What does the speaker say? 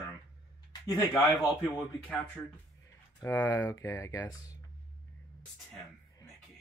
You think I, of all people, would be captured? Okay, I guess. It's Tim, Mickey.